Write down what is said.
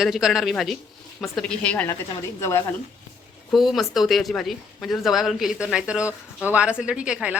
त्याची करणार मी भाजी मस्तपैकी. हे घालणार त्याच्यामध्ये जवळा घालून, खूप मस्त होते याची भाजी. म्हणजे जर जवळा घालून केली तर, नाहीतर वार असेल तर ठीक आहे खायला.